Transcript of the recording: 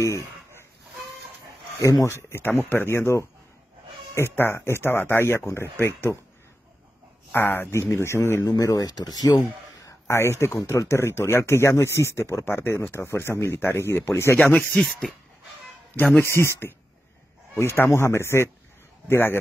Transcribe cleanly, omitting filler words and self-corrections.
Estamos perdiendo esta batalla con respecto a disminución en el número de extorsión, a este control territorial que ya no existe por parte de nuestras fuerzas militares y de policía. Ya no existe, ya no existe. Hoy estamos a merced de la guerra.